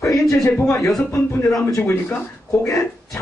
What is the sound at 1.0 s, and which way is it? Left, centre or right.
A man's voice, left.